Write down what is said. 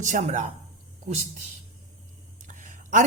আমরা কুস্তি। আর।